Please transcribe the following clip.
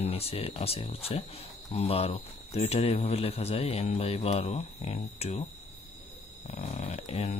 নিচে আছে হচ্ছে 12। তো এটার এভাবে লেখা যায় N by 12 into N.